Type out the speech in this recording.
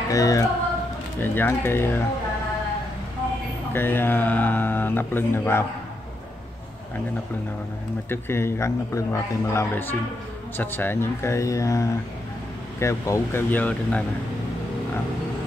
Cái dán cái nắp lưng này vào, gắn cái nắp lưng này vào. Nhưng mà trước khi gắn nắp lưng vào thì mình làm vệ sinh sạch sẽ những cái keo cũ, keo dơ trên này nè. Đó.